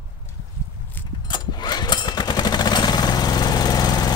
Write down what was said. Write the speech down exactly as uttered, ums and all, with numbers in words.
(no speech)